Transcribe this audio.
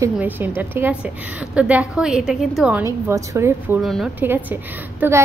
মেশিনটা, ঠিক আছে। তো দেখো এটা কিন্তু অনেক বছরের পুরনো, ঠিক আছে। তো।